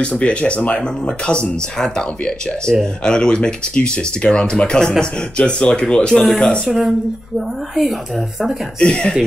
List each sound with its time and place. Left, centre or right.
0.0 s speech: left
6.7 s speech: centre
8.7 s speech: left